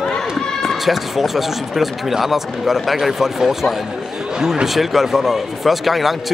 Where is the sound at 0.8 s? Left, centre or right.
Centre.